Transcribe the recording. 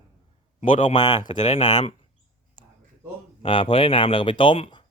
บดออกมาก็จะได้น้ำ พอได้น้ำแล้วก็ไปต้ม